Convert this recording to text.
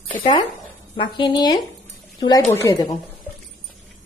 এটা মাখিয়ে নিয়ে চুলায় বসিয়ে দেবো।